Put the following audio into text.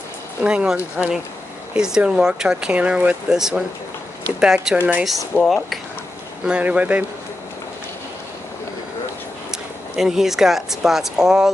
Hang on, honey. He's doing walk, trot, canter with this one. Get back to a nice walk. Am I right, babe? And he's got spots all